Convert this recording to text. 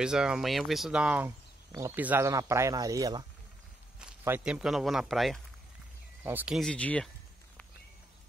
Amanhã eu vou ver se dá uma pisada na praia, na areia lá. Faz tempo que eu não vou na praia. Há uns 15 dias.